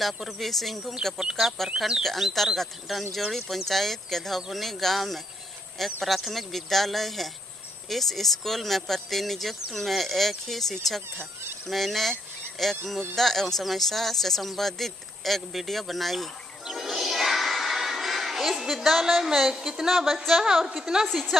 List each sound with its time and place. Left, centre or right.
0.0 s speech: centre
11.1 s speech: right
11.6 s speech: centre
16.6 s music: centre
20.2 s a woman's voice: centre
21.1 s speech: centre